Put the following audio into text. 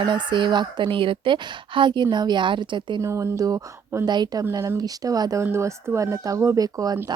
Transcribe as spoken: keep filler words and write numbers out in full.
ಹಣ ಸೇವ್ ಆಗ್ತಾನೆ ಇರುತ್ತೆ. ಹಾಗೆ ನಾವು ಯಾರ ಜೊತೆನೂ ಒಂದು ಒಂದು ಐಟಮ್ನ, ನಮ್ಗೆ ಇಷ್ಟವಾದ ಒಂದು ವಸ್ತುವನ್ನು ತಗೋಬೇಕು ಅಂತ.